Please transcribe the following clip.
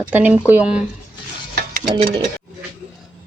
Tanim ko yung maliliit.